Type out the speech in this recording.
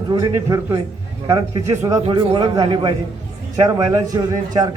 जोडीने फिरतोय, कारण तिची सुद्धा थोडी ओळख झाली पाहिजे. चार महिलांशी होते, चार.